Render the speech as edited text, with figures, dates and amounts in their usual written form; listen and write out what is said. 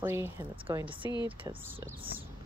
And it's going to seed because it's